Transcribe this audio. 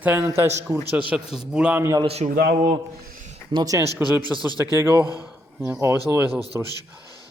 Ten też, kurczę, szedł z bólami, ale się udało. No ciężko, żeby przez coś takiego. Nie wiem, o, jest ostrość.